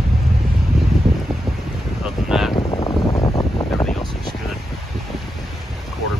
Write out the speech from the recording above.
Other than that, everything else looks good. Quarter.